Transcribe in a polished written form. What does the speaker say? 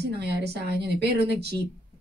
Kasi nangyari sa akin yun eh. Pero nag-cheat.